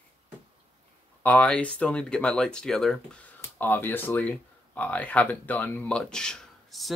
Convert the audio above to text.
I still need to get my lights together, obviously. I haven't done much since.